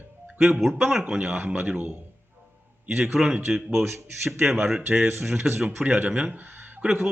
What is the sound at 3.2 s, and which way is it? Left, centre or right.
A man's voice, centre.